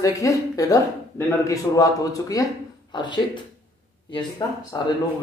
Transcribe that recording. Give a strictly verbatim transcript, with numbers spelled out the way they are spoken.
देखिए इधर डिनर की शुरुआत हो चुकी है। हर्षित, यशिका, सारे लोग।